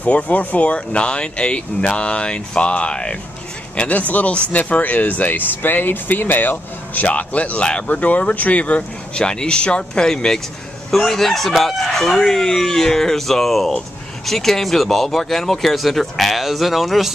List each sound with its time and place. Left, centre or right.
0.0 s speech: left; by 17.1 s centre